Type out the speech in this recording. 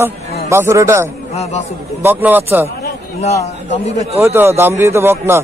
বাছুর এটা? হ্যাঁ, বাছুর। বকনা বাচ্চা? না, দামড়ি বাচ্চা। ওই তো দামড়ি তো বকনা।